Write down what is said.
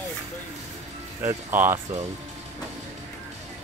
That's awesome.